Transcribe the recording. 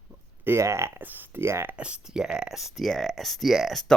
Jest, jest, jest, jest, jest.